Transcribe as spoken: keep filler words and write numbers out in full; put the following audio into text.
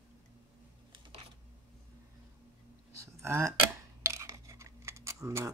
So that on that.